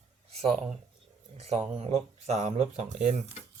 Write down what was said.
2 2 ลบ3ลบ2n